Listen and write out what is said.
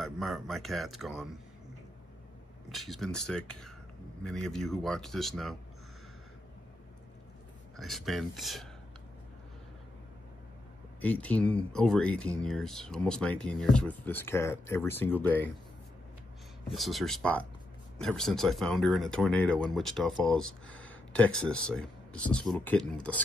My cat's gone. She's been sick. Many of you who watch this know. I spent over 18 years, almost 19 years with this cat every single day. This is her spot. Ever since I found her in a tornado in Wichita Falls, Texas. Just this little kitten with a